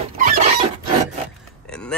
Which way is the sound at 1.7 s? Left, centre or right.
Centre.